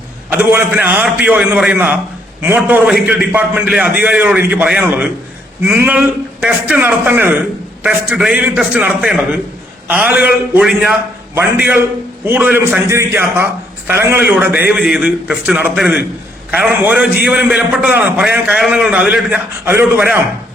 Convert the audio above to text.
അതുപോലെ തന്നെ RTO എന്ന് പറയുന്ന മോട്ടോർ വെഹിക്കിൾ ഡിപ്പാർട്ട്മെന്റിലെ അധികാരികളോട് എനിക്ക് പറയാനുള്ളത്, നിങ്ങൾ ടെസ്റ്റ് നടത്തേണ്ടത്, ഡ്രൈവിംഗ് ടെസ്റ്റ് നടത്തേണ്ടത് ആളുകൾ ഒഴിഞ്ഞ, വണ്ടികൾ കൂടുതലും സഞ്ചരിക്കാത്ത സ്ഥലങ്ങളിലൂടെ ദയവ് ചെയ്ത് ടെസ്റ്റ് നടത്തരുത്. കാരണം ഓരോ ജീവനും വിലപ്പെട്ടതാണ്. പറയാൻ കാരണങ്ങളുണ്ട്, അതിലോട്ട് വരാം.